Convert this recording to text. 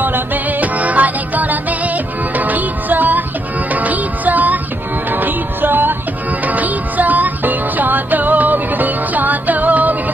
Gonna make? Are they gonna make pizza? Pizza, pizza, pizza, pizza, no, we can pizza, no, we can.